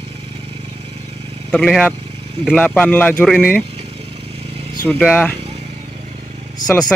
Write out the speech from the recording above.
Terlihat 8 lajur ini sudah selesai.